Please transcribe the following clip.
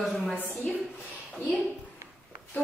Тоже массив. И